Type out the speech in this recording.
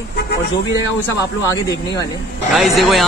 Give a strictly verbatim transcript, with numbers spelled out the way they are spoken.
और जो भी रहेगा वो सब आप लोग आगे देखने वाले। गाइस देखो यहाँ।